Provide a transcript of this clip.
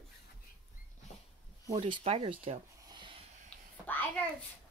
What do spiders do? Spiders.